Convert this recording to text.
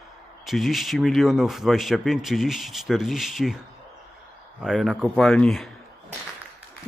30 milionōw, 25, 30, 40, a jŏ na kopalni.